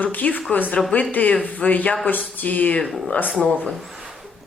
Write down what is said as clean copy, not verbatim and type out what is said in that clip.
Бруківку зробити в якості основи.